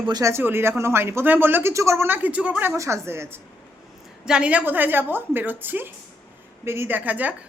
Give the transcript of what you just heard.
বসে আছি, অলির এখনো হয়নি। প্রথমে বললো কিচ্ছু করবো না, কিচ্ছু করবো না, এখন সাজতে গেছে। জানি না কোথায় যাব, বেরোচ্ছি, বেরিয়ে দেখা যাক।